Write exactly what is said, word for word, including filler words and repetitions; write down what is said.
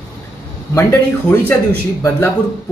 मंडळी, होळीच्या दिवशी बदलापूर.